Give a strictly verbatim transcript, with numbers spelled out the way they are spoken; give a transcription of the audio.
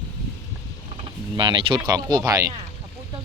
มาในชุดของกู้ภัย